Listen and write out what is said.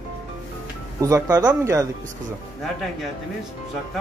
Uzaklardan mı geldik biz kızım? Nereden geldiniz? Uzaktan.